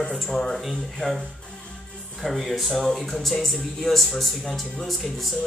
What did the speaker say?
Repertoire in her career. So it contains the videos for Sweet 19 Blues, Kate.